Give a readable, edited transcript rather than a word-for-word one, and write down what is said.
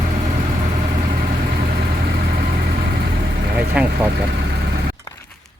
เดี๋ยวให้ช่างถอดก่อน